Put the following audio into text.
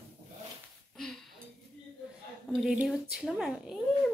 আমি রেডি হচ্ছিলাম, এই।